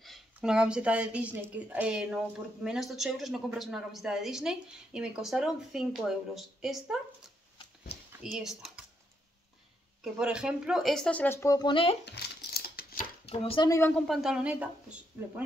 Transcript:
Una camiseta de Disney, que no, por menos de 8 euros no compras una camiseta de Disney y me costaron 5 euros. Esta y esta. Que por ejemplo, estas se las puedo poner. Como estas no iban con pantaloneta, pues le pones.